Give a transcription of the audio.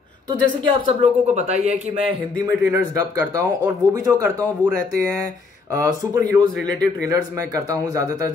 तो जैसे कि आप सब लोगों को पता ही है कि मैं हिंदी में ट्रेलर्स डब करता हूं और वो भी जो करता हूं वो रहते हैं super heroes related trailers मैं करता हूं ज़्यादातर।